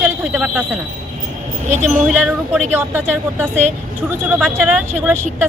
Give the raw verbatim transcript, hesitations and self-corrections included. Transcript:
হইতে পারতাছে না। এই যে মহিলার উপরে গিয়ে অত্যাচার করতেছে, ছোট ছোট বাচ্চারা সেগুলো শিখতেছে।